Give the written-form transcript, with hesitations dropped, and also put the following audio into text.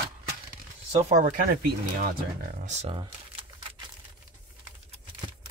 So far, we're kind of beating the odds right now, so.